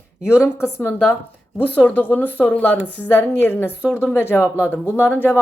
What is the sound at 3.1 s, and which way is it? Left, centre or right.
A woman's voice, left.